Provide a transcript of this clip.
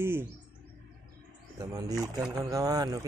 Kita mandikan kawan-kawan. Oke.